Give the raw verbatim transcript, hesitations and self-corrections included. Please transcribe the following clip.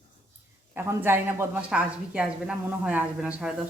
এখন জানি না বদমাসটা আসবে কি আসবে না, মনে হয় আসবে না, সাড়ে দশ।